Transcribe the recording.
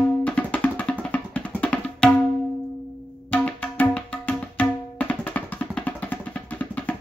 (no speech)